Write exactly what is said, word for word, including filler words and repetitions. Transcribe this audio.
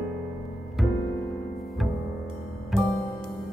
(no speech)